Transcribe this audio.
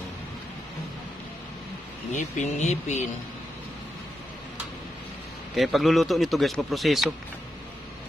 Ngipin, ngipin. Kaya pagluluto nito guys, maproseso.